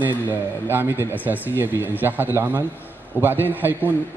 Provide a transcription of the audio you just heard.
الأعمدة الأساسية بإنجاح هذا العمل. وبعدين حيكون.